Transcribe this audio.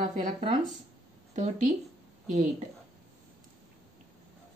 Of electrons 38.